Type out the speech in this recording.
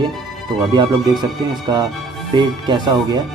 तो अभी आप लोग देख सकते हैं इसका पेट कैसा हो गया।